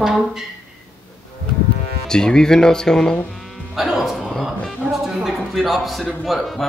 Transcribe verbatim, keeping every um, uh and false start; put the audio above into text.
Do you even know what's going on? I know what's going on. I'm just doing the complete opposite of what my